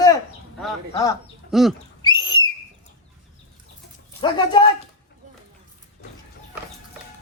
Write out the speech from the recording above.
হ্যাঁ। হুম। দেখা যাক।